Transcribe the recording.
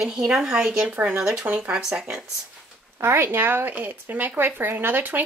And heat on high again for another 25 seconds. Alright, now it's been microwaved for another 25